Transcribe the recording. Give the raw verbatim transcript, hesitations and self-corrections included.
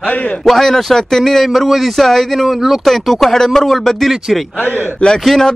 Waxayna sheegtay ninay marwadiisa ahayd inuu lugta intuu ku xidhay mar walba dili jiray, laakiin.